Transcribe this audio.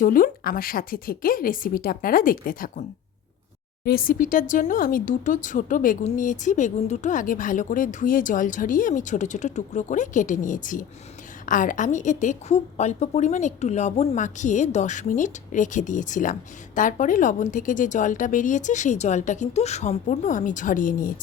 চলুন আমার সাথে থেকে রেসিপিটা আপনারা দেখতে থাকুন। রেসিপিটার জন্য আমি দুটো ছোট বেগুন নিয়েছি। বেগুন দুটো আগে ভালো করে ধুয়ে জল ঝরিয়ে আমি ছোট ছোট টুকরো করে কেটে নিয়েছি। আর আমি এতে খুব অল্প পরিমাণ একটু লবণ মাখিয়ে 10 মিনিট রেখে দিয়েছিলাম। তারপরে লবণ থেকে যে জলটা বেরিয়েছে সেই জলটা কিন্তু সম্পূর্ণ আমি ঝরিয়ে নিয়েছি।